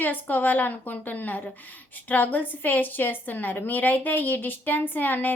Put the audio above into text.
చేసుకోవాలనుకుంటున్నారు. Struggles face చేస్తున్నారు. మీరైతే ఈ డిస్టెన్స్ అనేది.